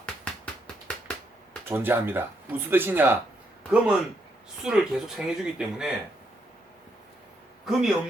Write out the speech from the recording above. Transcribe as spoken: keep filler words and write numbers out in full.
존재합니다. 무슨 뜻이냐? 금은 수를 계속 생해주기 때문에 금이 없는